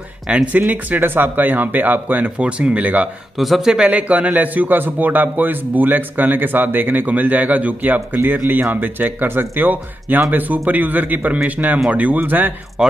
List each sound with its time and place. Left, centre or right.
0.5 s a man's voice: right
3.3 s speech: centre
3.6 s speech: centre
3.9 s a man's voice: right